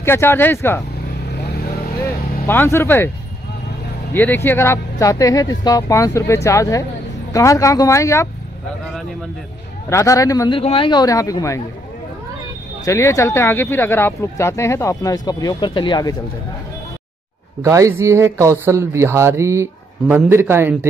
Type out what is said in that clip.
क्या चार्ज है इसका? 500 रुपये। ये देखिए, अगर आप चाहते हैं तो इसका 500 रुपये चार्ज है। कहाँ कहाँ घुमाएंगे आप? राधा रानी मंदिर। राधा रानी मंदिर घुमाएंगे और यहाँ पे घुमाएंगे। चलिए चलते हैं आगे फिर, अगर आप लोग चाहते हैं तो अपना इसका प्रयोग कर। चलिए आगे चलते हैं। गाइस ये है कौशल बिहारी मंदिर का एंट्री।